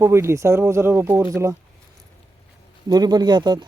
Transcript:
बघितली. सागर भाऊ, जरा रोपं वर चला. दोन्ही पण घ्या हातात.